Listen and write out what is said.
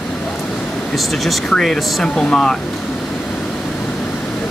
Is to just create a simple knot.